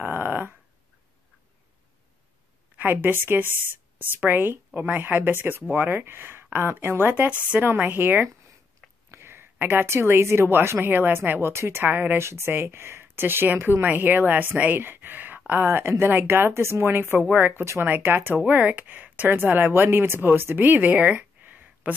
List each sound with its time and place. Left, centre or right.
0.0 s a sound: right
2.8 s speech: right
9.1 s a sound: right
9.7 s a woman's voice: right
11.5 s a woman's voice: right
11.8 s speech: right
12.2 s speech: right
18.5 s speech: right